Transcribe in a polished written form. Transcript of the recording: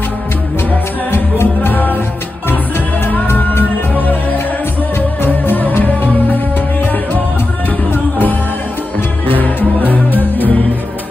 Llegas a encontrar, vas a llorar por eso. Y hay otro en tu lugar, y me acuerdo de ti.